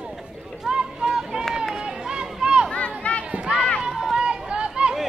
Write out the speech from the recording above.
Let's go, let's go!